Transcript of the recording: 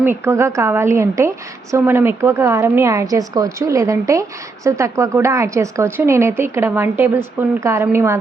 ఎక్కువగా కావాలి అంటే సో మనం ఎక్కువ కారంని యాడ్ చేసుకోవచ్చు, లేదంటే సో తక్కువ కూడా యాడ్ చేసుకోవచ్చు. నేనైతే ఇక్కడ 1 టేబుల్ స్పూన్ కారంని.